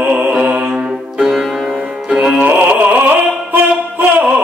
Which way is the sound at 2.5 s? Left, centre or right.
Right.